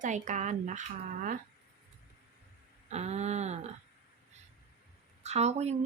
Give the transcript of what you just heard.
ใจกันนะคะ เขาก็ยัง